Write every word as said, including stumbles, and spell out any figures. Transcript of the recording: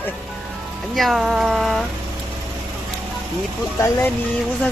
안녕. 이쁜 딸내미 우산.